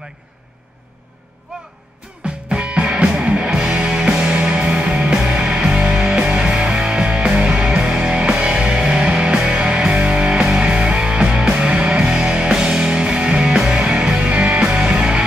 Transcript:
Like.